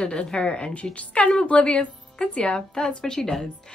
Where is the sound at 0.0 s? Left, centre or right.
Left; by 3.4 s centre.